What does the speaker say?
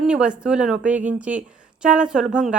కొన్ని వస్తువులను ఉపయోగించి చాలా సులభంగా.